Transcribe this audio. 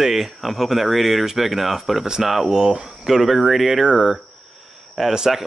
See, I'm hoping that radiator is big enough, but if it's not, we'll go to a bigger radiator or add a second.